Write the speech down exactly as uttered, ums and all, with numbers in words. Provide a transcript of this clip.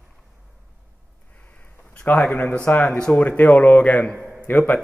Üks kahekümnenda sajandi suuri teolooge ja õpetajaid.